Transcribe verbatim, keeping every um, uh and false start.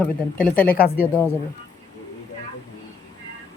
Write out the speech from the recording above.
দেন, তাহলে তাহলে কাজ দিয়ে দেওয়া যাবে।